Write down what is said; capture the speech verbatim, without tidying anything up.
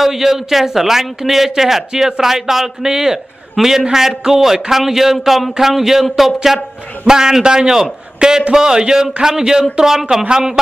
យើងចេះស្រឡាញ់គ្នា ចេះអធិស្ឋានដល់គ្នា មានហេតុគួរឲ្យខឹងយើងកុំខឹង យើងទប់ចិត្តបានតាញោម។ គេធ្វើឲ្យយើងខឹង យើងទ្រាំកំហឹង។